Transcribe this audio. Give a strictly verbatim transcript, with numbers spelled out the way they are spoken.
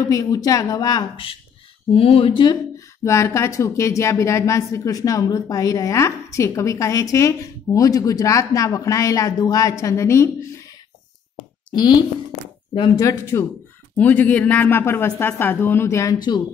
રૂપી ઊંચા ગવાક્ષ હું જ દ્વારકા છું કે જ્યાં બિરાજમાન શ્રી કૃષ્ણ અમૃત પાઈ રહ્યા છે. કવિ કહે છે, હું જ ગુજરાતના વખણાયેલા દુહા છંદની રમઝટ છું. હું જ ગિરનારમાં પર વસતા સાધુઓનું ધ્યાન છું.